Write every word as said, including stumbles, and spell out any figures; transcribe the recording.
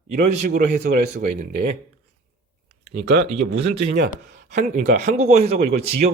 이런 식으로 해석을 할 수가 있는데, 그러니까 이게 무슨 뜻이냐? 한 그러니까 한국어 해석을 이걸 직역.